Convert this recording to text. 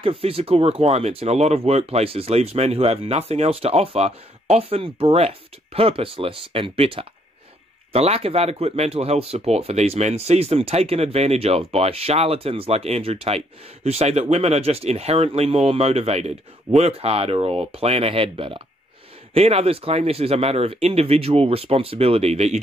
Of physical requirements in a lot of workplaces leaves men who have nothing else to offer often bereft, purposeless, and bitter. The lack of adequate mental health support for these men sees them taken advantage of by charlatans like Andrew Tate, who say that women are just inherently more motivated, work harder, or plan ahead better. He and others claim this is a matter of individual responsibility, that you